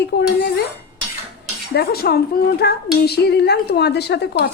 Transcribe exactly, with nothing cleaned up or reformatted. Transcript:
করে নেবে। দেখো, সম্পূর্ণটা মিশিয়ে দিলাম। তোমাদের সাথে কথা।